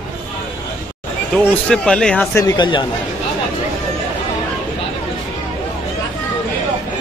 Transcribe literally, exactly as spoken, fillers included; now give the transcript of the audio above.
तो उससे पहले यहाँ से निकल जाना है।